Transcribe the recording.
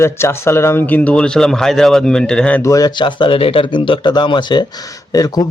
2004 সালের আমি কিন্তু বলেছিলাম হায়দ্রাবাদ মিন্টের, হ্যাঁ 2004 সালের, এটার কিন্তু একটা দাম আছে, এর খুব।